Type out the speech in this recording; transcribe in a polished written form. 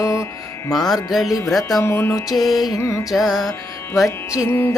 మార్గళి వ్రతమును చేయించ వచ్చింద.